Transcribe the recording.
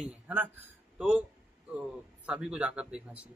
है, है ना। तो सभी को जाकर देखना चाहिए।